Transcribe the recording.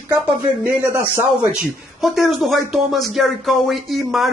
Capa Vermelha da Salvat. Roteiros do Roy Thomas, Gary Conway e Mark.